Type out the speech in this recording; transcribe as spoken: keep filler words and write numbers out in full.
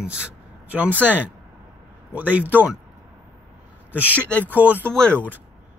Do you know what I'm saying? What they've done. The shit they've caused the world.